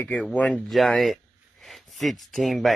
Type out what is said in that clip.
Make it one giant 16 by